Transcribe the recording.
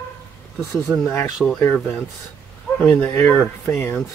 This is in the actual air vents. I mean the air fans.